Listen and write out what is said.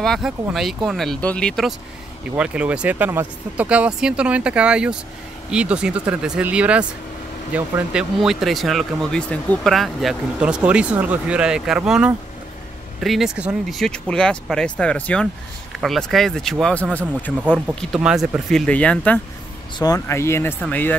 Baja, como ahí con el 2 litros, igual que el VZ, nomás que está tocado a 190 caballos y 236 libras. Ya un frente muy tradicional lo que hemos visto en Cupra, ya que tonos cobrizos, algo de fibra de carbono. Rines que son 18 pulgadas para esta versión. Para las calles de Chihuahua se me hace mucho mejor, un poquito más de perfil de llanta. Son ahí en esta medida.